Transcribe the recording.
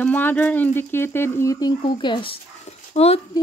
The mother indicated eating cookies. Oh,